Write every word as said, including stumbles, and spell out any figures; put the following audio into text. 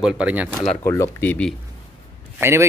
Pa rin yan sa Alarcon Loft T V. Anyway,